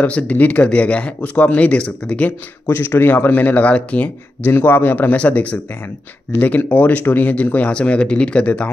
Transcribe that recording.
तरफ से डिलीट कर दिया गया है, उसको आप नहीं देख सकते। देखिए कुछ स्टोरी यहाँ पर मैंने लगा रखी हैं जिनको आप यहाँ पर हमेशा देख सकते हैं, लेकिन और स्टोरी है जिनको यहाँ से मैं अगर डिलीट कर देता हूँ।